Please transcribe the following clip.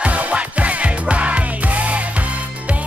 White trash ain't right.